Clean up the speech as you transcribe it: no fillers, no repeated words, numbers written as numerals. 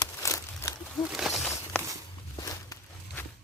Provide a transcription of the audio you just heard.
Oops.